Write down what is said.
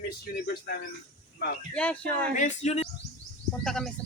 Miss Universe namin, ma'am. Yeah, sure. Miss Universe. Punta kami sa